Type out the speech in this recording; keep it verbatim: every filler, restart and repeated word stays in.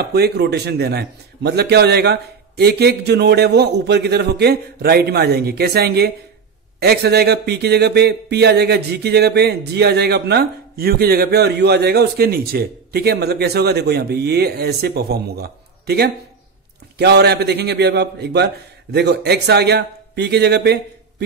आपको एक रोटेशन देना है। मतलब क्या हो जाएगा, एक एक जो नोड है वो ऊपर की तरफ होके राइट में आ जाएंगे। कैसे आएंगे, एक्स आ जाएगा पी की जगह पे, पी आ जाएगा जी की जगह पे, जी आ जाएगा अपना यू की जगह पे और यू आ जाएगा उसके नीचे। ठीक है, मतलब कैसे होगा, देखो यहाँ पे ये ऐसे परफॉर्म होगा। ठीक है, क्या हो रहा है यहाँ पे देखेंगे अभी आप एक बार। देखो एक्स आ गया पी की जगह पे,